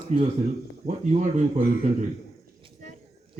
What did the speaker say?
Yourself what you are doing for your country.